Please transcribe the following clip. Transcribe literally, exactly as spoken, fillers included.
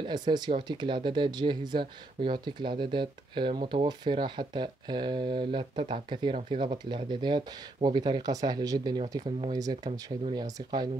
الأساس يعطيك الإعدادات جاهزة ويعطيك الإعدادات متوفرة حتى لا تتعب كثيرا في ضبط الإعدادات، وبطريقة سهلة جدا يعطيك المميزات كما تشاهدون يا أصدقائي.